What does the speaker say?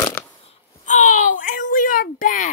Oh, and we are back.